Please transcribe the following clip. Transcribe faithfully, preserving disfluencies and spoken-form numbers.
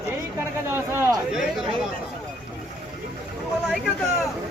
Jai Kanakadasa.